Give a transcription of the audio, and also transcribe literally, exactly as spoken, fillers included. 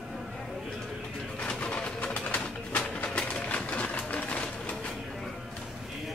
(no speech)